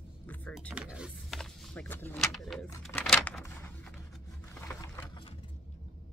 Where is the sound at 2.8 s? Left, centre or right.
Centre.